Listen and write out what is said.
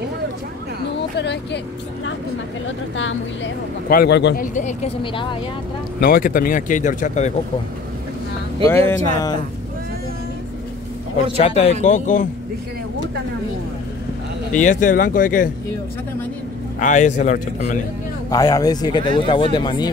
No, pero es que lástima que el otro estaba muy lejos. ¿Cuál? El que se miraba allá atrás. No, es que también aquí hay de horchata de coco. Ah. Buena. Horchata de coco. Dice que le gusta, mi amor. ¿Y este blanco de qué? Y horchata de maní. Ah, esa es la horchata de maní. Ay, a ver si es que te gusta vos de maní.